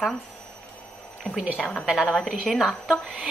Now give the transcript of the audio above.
Quindi c'è una bella lavatrice in atto.